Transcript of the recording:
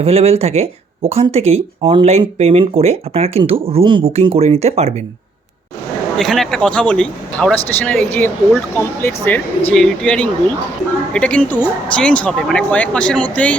Available থাকে, ওখান থেকেই অনলাইন পেমেন্ট করে আপনারা কিন্তু রুম বুকিং করে নিতে পারবেন। এখানে একটা কথা বলি, হাওড়া স্টেশনের এই যে ওল্ড কমপ্লেক্সের যে রিটায়ারিং রুম, এটা কিন্তু চেঞ্জ হবে, মানে কয়েক মাসের মধ্যেই।